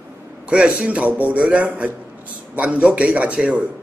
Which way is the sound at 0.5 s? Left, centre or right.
Centre.